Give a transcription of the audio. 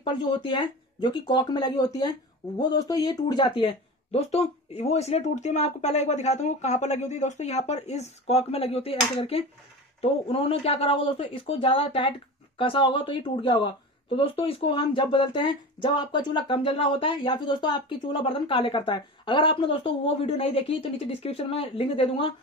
पर जो होती है, जो कि कॉक में लगी होती है, वो दोस्तों ये टूट जाती है। दोस्तों वो इसलिए टूटती है, मैं आपको पहले एक बार दिखाता हूँ कहाँ पर लगी होती है। दोस्तों यहाँ पर इस कॉक में लगी होती है ऐसे करके। तो उन्होंने क्या करा होगा दोस्तों, इसको ज्यादा टाइट कसा होगा तो ये टूट गया होगा। तो दोस्तों इसको हम जब बदलते हैं जब आपका चूल्हा कम जल रहा होता है या फिर दोस्तों आपकी चूल्हा बर्तन काले करता है। अगर आपने दोस्तों वो वीडियो नहीं देखी तो नीचे डिस्क्रिप्शन में लिंक दे दूंगा।